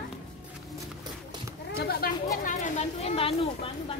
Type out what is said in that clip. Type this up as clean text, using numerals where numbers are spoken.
Coba bantuin Naren, bantuin Banu, Banu.